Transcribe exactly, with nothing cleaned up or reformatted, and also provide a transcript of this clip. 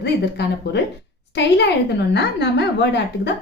இதற்கான பொருள். ஸ்டைலாக எழுதணும்னா நாம வேர்ட் ஆர்ட்டுக்கு தான்.